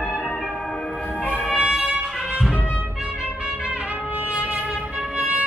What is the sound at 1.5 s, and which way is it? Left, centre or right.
Music, centre.